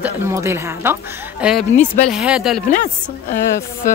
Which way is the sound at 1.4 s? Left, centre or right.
Centre.